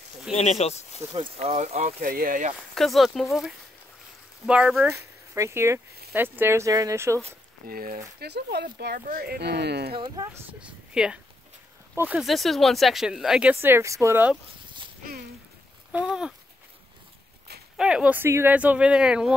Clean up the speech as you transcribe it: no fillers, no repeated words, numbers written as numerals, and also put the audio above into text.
Initials. This one's, oh, okay, yeah. Because look, move over. Barber, right here. There's their initials. Yeah. There's a lot of Barber in Tillinghast. Yeah. Well, because this is one section. I guess they're split up. Oh. All right, we'll see you guys over there in one.